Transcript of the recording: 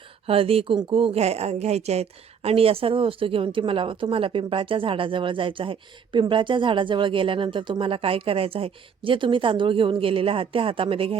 हळदी कुंकू घ्यायचे आहेत आणि या सर्व वस्तू घेऊन तुम्हाला पिंपळाच्या झाडाजवळ जायचं आहे. पिंपळाच्या झाडाजवळ गेल्यानंतर तुम्हाला काय करायचं आहे, जे तुम्ही तांदूळ घेऊन गेलेले आहात ते हातामध्ये घ्यायचे.